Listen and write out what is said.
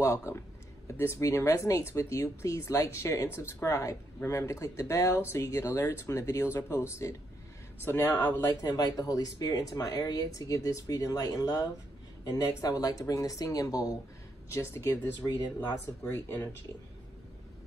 Welcome. If this reading resonates with you, please like, share, and subscribe. Remember to click the bell so you get alerts when the videos are posted. So now I would like to invite the Holy Spirit into my area to give this reading light and love. And next I would like to bring the singing bowl just to give this reading lots of great energy.